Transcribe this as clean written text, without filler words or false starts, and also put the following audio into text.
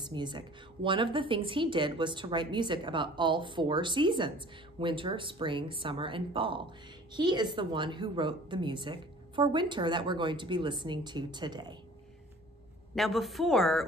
Music. One of the things he did was to write music about all four seasons: winter, spring, summer, and fall. He is the one who wrote the music for winter that we're going to be listening to today. Now, before